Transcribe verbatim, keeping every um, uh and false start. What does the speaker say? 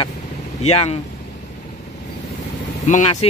Yang mengasihi.